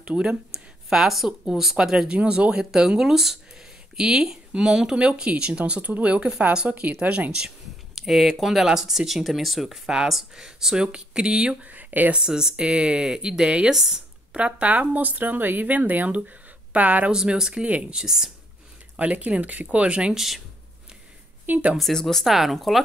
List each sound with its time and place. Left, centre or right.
0.0 s speech: centre
7.9 s speech: centre
11.6 s speech: right
12.2 s speech: centre
14.3 s speech: right
17.1 s speech: centre
17.9 s speech: centre
18.9 s speech: right
20.2 s speech: centre
21.5 s speech: right
21.7 s speech: centre